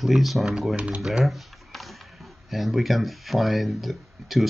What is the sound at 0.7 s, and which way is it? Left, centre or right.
Speech, centre.